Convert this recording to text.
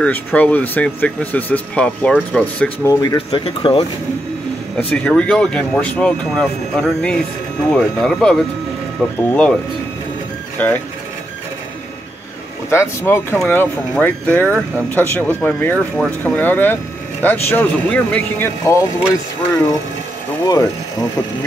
Is probably the same thickness as this poplar. It's about 6 millimeter thick acrylic. And see, here we go again, more smoke coming out from underneath the wood, not above it, but below it. Okay. With that smoke coming out from right there, I'm touching it with my mirror from where it's coming out at. That shows that we are making it all the way through the wood. I'm gonna put the